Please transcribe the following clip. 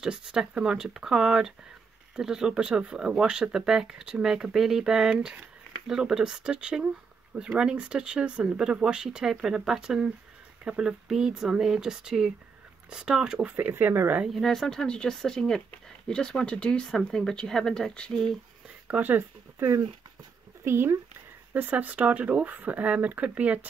Just stuck them onto card, did a little bit of a wash at the back to make a belly band, a little bit of stitching with running stitches and a bit of washi tape and a button, a couple of beads on there just to start off the ephemera. You know, sometimes you're just sitting at, you just want to do something, but you haven't actually got a firm theme. This I've started off. It could be a